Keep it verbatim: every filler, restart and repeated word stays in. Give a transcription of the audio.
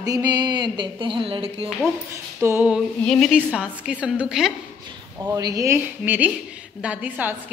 शादी में देते हैं लड़कियों को। तो ये मेरी सास की संदूक है और ये मेरी दादी सास की।